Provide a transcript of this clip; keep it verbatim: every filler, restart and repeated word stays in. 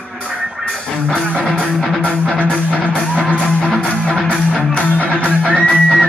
(no speech)